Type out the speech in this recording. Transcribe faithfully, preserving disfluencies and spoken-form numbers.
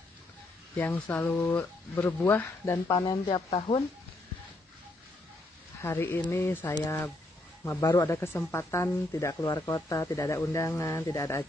Yang selalu berbuah dan panen tiap tahun. Hari ini saya baru ada kesempatan, tidak keluar kota, tidak ada undangan, tidak ada.